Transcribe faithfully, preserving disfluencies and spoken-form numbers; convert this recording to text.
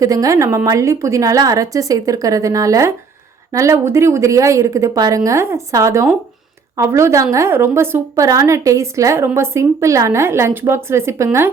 இருக்குதுங்க. நம்ம மல்லி புதினால அரைச்சி சேர்த்துருக்கிறதுனால நல்லா உதிரி உதிரியாக இருக்குது பாருங்கள் சாதம். அவ்வளோதாங்க. ரொம்ப சூப்பரான டேஸ்ட்டில் ரொம்ப சிம்பிளான லஞ்ச் பாக்ஸ் ரெசிபிங்க.